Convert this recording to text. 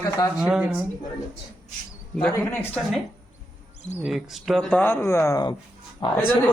তার সে দেখছি কি করা যাচ্ছে। দেখো। এখানে এক্সট্রা নেই? এক্সট্রা তার আছে।